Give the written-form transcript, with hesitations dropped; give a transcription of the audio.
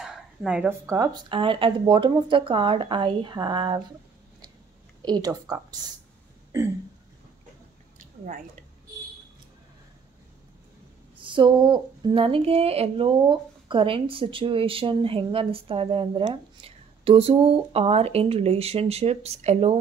Knight of Cups, and at the bottom of the card I have Eight of Cups, right? So ನನಗೆ ಎಲ್ಲೋ current situation ಹೆಂಗೆ ಅನ್ನಿಸ್ತಾ ಇದೆ ಅಂದರೆ, those who are in relationships, yellow.